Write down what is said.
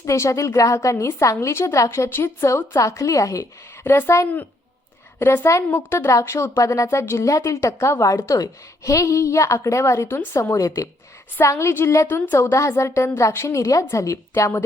देशातील ग्राहकांनी सांगलीच्या द्राक्षाची चव चाखली आहे. रसायनमुक्त द्राक्ष उत्पादनाचा जिल्ह्यातील टक्का वाढतोय, हेही या आकडेवारीतून समोर येते. सांगली जिल्ह्यातून 14,000 टन द्राक्षे निर्यात झाली. त्यामध्ये.